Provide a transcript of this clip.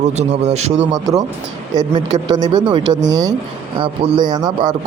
প্রয়োজন হবে না। শুধুমাত্র অ্যাডমিট কার্ডটা নেবেন, ওইটা নিয়ে পড়লেই এনাফ। আর।